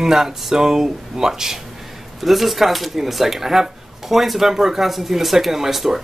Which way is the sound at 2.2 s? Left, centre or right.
Centre.